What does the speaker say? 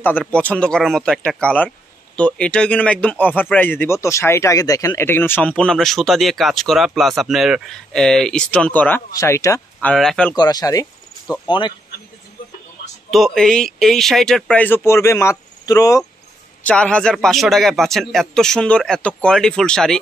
তাদের পছন্দ করার মতো একটা কালার। তো এটাও কিন্তু একদম অফার প্রাইসে দিব। তো শাড়িটা আগে দেখেন, এটা কিন্তু সম্পূর্ণ আপনার সুতা দিয়ে কাজ করা, প্লাস আপনার স্টোন করা শাড়িটা, আর র্যাফেল করা শাড়ি। তো অনেক, তো এই শাড়িটার প্রাইসও পড়বে মাত্র 4500 টাকায় পাচ্ছেন এত সুন্দর এত কোয়ালিটিফুল শাড়ি।